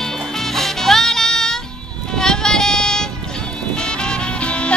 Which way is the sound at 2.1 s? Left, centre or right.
Centre.